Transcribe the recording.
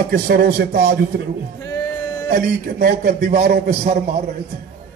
के सरों से ताज उतरे हुए, अली के नौकर दीवारों पे सर मार रहे थे।